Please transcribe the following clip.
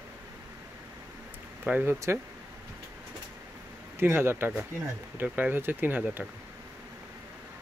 Price হচ্ছে 3000 টাকা। 3000। এটার প্রাইস হচ্ছে 3000 টাকা।